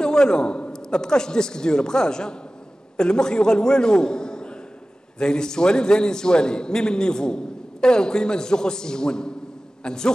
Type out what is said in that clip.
والو، ما بقاش disque dur، بقاش المخ يغال والو. ذاين السوالي ذاين السوالي même niveau. وكاين ما نزوخو سيون نزوخ.